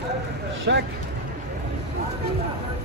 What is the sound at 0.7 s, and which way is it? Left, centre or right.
Speech, right.